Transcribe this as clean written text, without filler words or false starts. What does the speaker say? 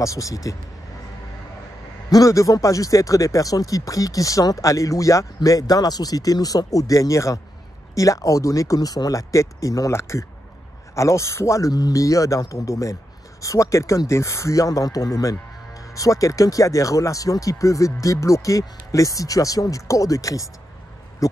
La société. Nous ne devons pas juste être des personnes qui prient, qui chantent Alléluia, mais dans la société, nous sommes au dernier rang. Il a ordonné que nous soyons la tête et non la queue. Alors, sois le meilleur dans ton domaine. Sois quelqu'un d'influent dans ton domaine. Sois quelqu'un qui a des relations qui peuvent débloquer les situations du corps de Christ. Le